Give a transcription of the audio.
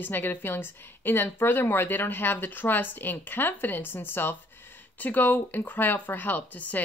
Negative feelings. And then furthermore, they don't have the trust and confidence in self to go and cry out for help, to say,